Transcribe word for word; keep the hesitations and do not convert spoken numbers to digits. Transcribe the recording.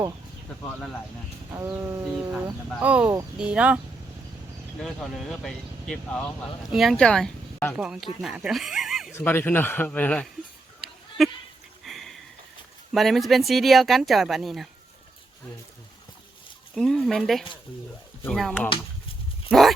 เฉพาะละไหลนะ เออ สี่พันนะบาท โอ้ดีเนาะ เด้อถอเลยก็ไปเก็บเอาว่า อิหยังจอยพอกันคลิปหน้าพี่น้อง สบายดีพี่น้องเป็นอะไร บัดนี้มันจะเป็นสีเดียวกันจอยบัดนี้นะอืมเหม็นเด้ โอ้ยหอม โอ้ย